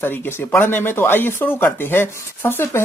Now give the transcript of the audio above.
तरीके से पढ़ने में। तो आइए शुरू करते हैं। सबसे पहले।